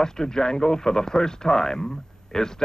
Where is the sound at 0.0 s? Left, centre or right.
Left.